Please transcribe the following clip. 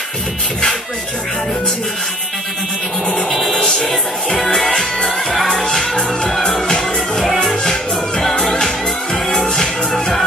Break your heart in two. She's a killer.